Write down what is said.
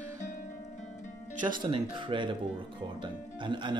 Just an incredible recording, and